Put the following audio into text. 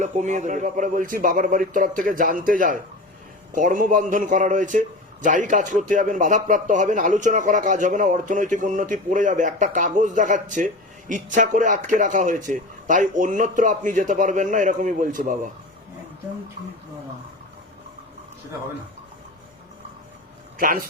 কমিয়ে দেবে। ব্যাপারে বলছি, বাবার বাড়ির তরফ থেকে জানতে যায়, কর্মবন্ধন করা রয়েছে, যাই কাজ করতে যাবেন বাধাপ্রাপ্ত হবেন, আলোচনা করা কাজ হবে না, অর্থনৈতিক উন্নতি পড়ে যাবে। একটা কাগজ দেখাচ্ছে, ইচ্ছা করে আটকে রাখা হয়েছে, তাই অন্যত্র আপনি যেতে পারবেন না, এরকমই বলছে বাবা। একদম ঠিক বাবা। সেটা হবে না। ট্রান্সফার।